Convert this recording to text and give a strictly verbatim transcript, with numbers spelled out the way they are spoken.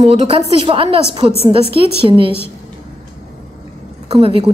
Du kannst dich woanders putzen, das geht hier nicht. Guck mal, wie gut.